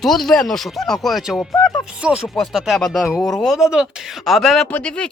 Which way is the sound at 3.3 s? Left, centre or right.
Centre.